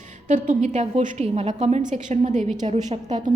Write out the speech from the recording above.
तर तुम्ही त्या गोष्टी मला कमेंट सेक्शनमध्ये विचारू शकता.